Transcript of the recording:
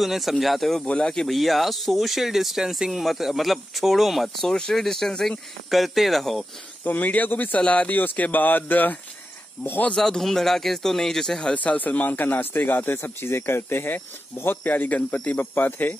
उन्हें समझाते हुए बोला कि भैया सोशल डिस्टेंसिंग मत, मतलब छोड़ो मत, सोशल डिस्टेंसिंग करते रहो। तो मीडिया को भी सलाह दी। उसके बाद बहुत ज़्यादा धूम धड़ाके तो नहीं, जैसे हर साल सलमान खान नाचते गाते सब चीज़ें करते हैं। बहुत प्यारी गणपति बप्पा थे।